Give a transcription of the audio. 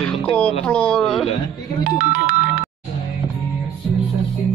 Koplo. Iki lucu.